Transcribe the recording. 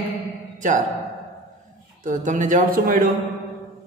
4. તો તમને જવાબ શું મળ્યો?